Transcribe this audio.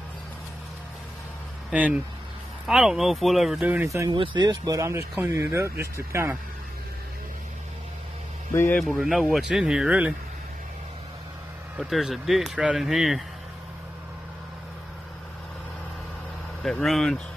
And I don't know if we'll ever do anything with this, but I'm just cleaning it up just to kind of be able to know what's in here, really. But there's a ditch right in here that runs.